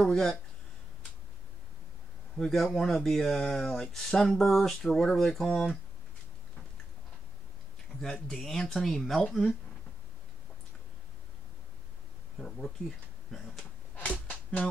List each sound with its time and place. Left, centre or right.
0.0 s speech: centre
2.3 s speech: centre
8.0 s speech: centre
12.4 s speech: centre
14.2 s a sound: left